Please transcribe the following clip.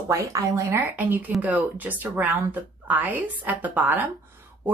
White eyeliner, and you can go just around the eyes at the bottom, or